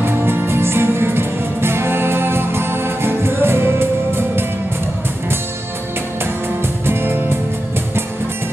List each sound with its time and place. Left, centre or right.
0.0 s music: right
6.9 s music: right